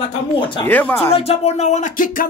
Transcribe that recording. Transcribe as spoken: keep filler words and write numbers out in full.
Like a water. Yeah, man. So right about now, I wanna kick.